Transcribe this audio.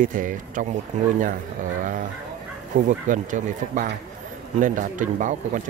Thi thể trong một ngôi nhà ở khu vực gần chợ Mỹ Phước 3 nên đã trình báo cơ quan.